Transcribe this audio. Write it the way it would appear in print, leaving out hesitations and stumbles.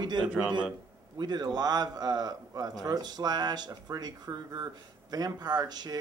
We did a live throat slash, a Freddy Krueger, Vampire Chick.